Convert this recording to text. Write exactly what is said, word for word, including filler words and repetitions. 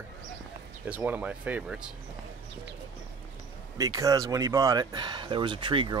Is one of my favorites because when he bought it, there was a tree growing.